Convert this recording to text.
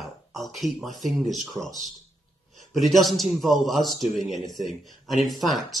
I'll keep my fingers crossed. But it doesn't involve us doing anything, and in fact,